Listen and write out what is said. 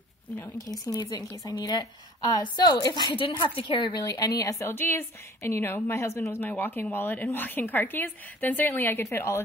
You know, in case he needs it, in case I need it. So if I didn't have to carry really any SLGs and, you know, my husband was my walking wallet and walking car keys, then certainly I could fit all of